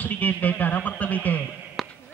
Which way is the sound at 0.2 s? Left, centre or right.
Left.